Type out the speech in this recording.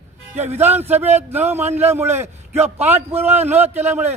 ते विधानसभेत न मांडल्यामुळे किंवा पाठपुरावा न केल्यामुळे.